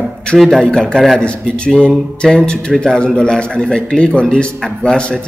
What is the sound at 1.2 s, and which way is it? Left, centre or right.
A man's voice, centre.